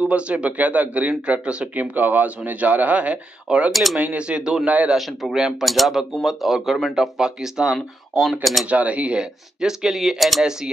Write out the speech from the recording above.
अक्टूबर से बाकायदा green tractor scheme का आगाज़ होने जा रहा है और अगले महीने से दो नए राशन प्रोग्राम पंजाब हुकूमत और government of Pakistan on करने जा रही है, जिसके लिए NSEI।